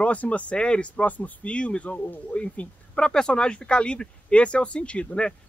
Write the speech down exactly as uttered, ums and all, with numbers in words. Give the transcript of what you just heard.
Próximas séries, próximos filmes, ou, ou enfim, para a personagem ficar livre, esse é o sentido, né?